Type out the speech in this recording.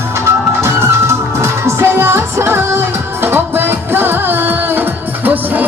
সে আশায় অপেক্ষায় বসে।